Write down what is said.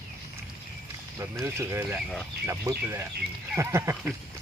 แบบไม่รู้สึกเลยแหละดับบึ้บไปเลยอะ